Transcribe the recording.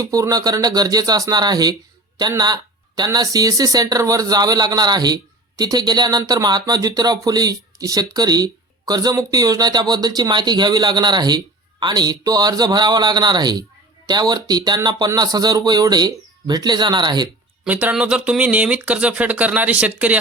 पूर्ण करणे गरजेचं असणार आहे. त्यांना त्यांना CSC सेंटरवर जावे लागणार आहे. तिथे गेल्यानंतर महात्मा ज्योतिराव फुले शेतकरी कर्जमुक्ती योजना त्याबद्दलची माहिती घ्यावी लागणार आहे आणि तो अर्ज भरावा लागणार आहे. त्यावरती त्यांना 50,000 रुपये एवढे भेटले जाणार आहेत. मित्रांनो, जर तुम्ही नियमित कर्जफेड करणारे शेतकरी.